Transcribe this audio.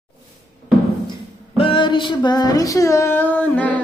बारिश बारिश आओ ना.